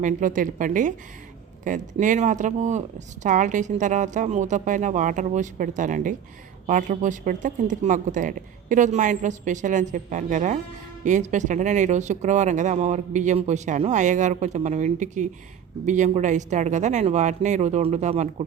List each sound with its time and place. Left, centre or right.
0.0 s speech: right